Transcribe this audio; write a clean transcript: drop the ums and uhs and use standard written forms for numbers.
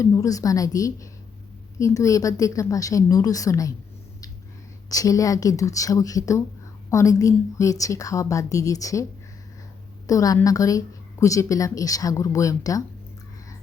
Noodles বানাই দিই, কিন্তু এবার দেখলাম বাসায় নুডলসও নাই। ছেলে আগে দুধ সাবু খেত, অনেক দিন হয়েছে খাওয়া বাদ দিয়ে দিয়েছে। তো রান্নাঘরে খুঁজে পেলাম এই সাগুর বয়ামটা।